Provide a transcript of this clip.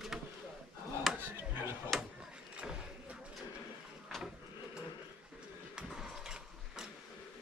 Oh, this is beautiful.